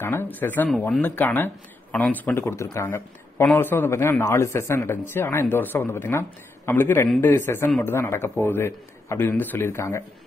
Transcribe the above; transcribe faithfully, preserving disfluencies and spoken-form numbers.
Session ஒன்னுக்கான announcement கொடுத்துருக்காங்க. போன வருஷம் வந்து பார்த்தீங்கன்னா நாலு செஷன் நடந்துச்சு. ஆனால் இந்த வருஷம் வந்து பார்த்தீங்கன்னா நம்மளுக்கு ரெண்டு செஷன் மட்டும் தான் நடக்க போகுது அப்படின்னு வந்து சொல்லியிருக்காங்க.